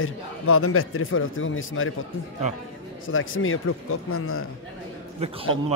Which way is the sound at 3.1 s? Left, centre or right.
Left.